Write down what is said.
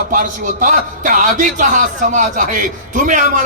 पारसी होता, त्या आधीचा हा समाज आहे. तुम्ही आम्हाला.